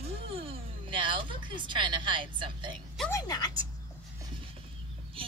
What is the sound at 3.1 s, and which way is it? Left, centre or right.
Speech, centre.